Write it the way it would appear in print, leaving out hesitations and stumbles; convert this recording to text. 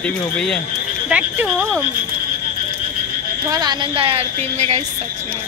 भी हो गई है। Back to home. बहुत आनंद आया आरती में गाइस, सच में।